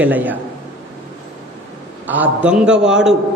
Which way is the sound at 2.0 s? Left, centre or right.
Centre.